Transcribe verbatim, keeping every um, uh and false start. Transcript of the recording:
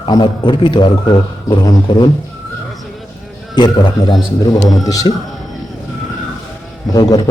আমার অর্পিত অর্ঘ্য গ্রহণ করুন। এরপর আপনার রামচন্দ্র ভবন উদ্দেশ্যে ভোগ।